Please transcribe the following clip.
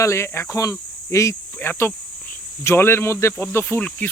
এখন এই এত জলের মধ্যে পদ্ম ফুল কি।